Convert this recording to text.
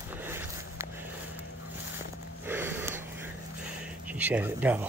She says it double.